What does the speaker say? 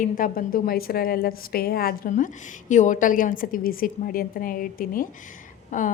ಇಂದ ಬಂದು ಮೈಸೂರಲ್ಲೆಲ್ಲ ಸ್ಟೇ ಆದ್ರೂ ಈ ಹೋಟೆಲ್ಗೆ ಒಂದು ಸತಿ ವಿಸಿಟ್ ಮಾಡಿ ಅಂತಲೇ ಹೇಳ್ತೀನಿ.